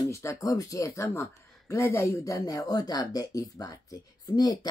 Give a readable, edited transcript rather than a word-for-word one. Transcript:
Ništa, komšije samo gledaju da me odavde izbaci. Smeta.